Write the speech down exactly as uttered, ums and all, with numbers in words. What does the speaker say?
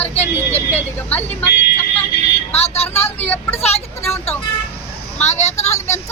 వరకే మేము చెప్పేది. ఇక మళ్ళీ మళ్ళీ చెప్పండి, మా ధర్నాలు మేము ఎప్పుడు సాగిస్తూనే ఉంటాం. మా వేతనాలు పెంచాలి.